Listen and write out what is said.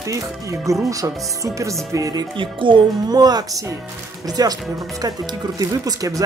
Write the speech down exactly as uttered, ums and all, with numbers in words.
Крутых игрушек Супер Звери и Комакси. Друзья, чтобы не пропускать такие крутые выпуски, обязательно.